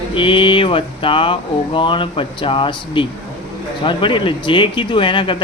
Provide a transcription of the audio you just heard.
એ વત્તા 49 ડી. સમજ પડી? એટલે જે કીધું એના કરતાં.